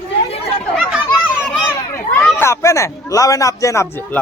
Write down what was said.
આપે ને, લાવ એને આપજે, એને આપજે, લાવ.